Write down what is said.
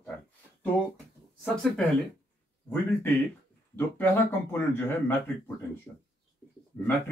है। तो सबसे पहले we will take जो पहला कंपोनेंट जो है मैट्रिक पोटेंशियल।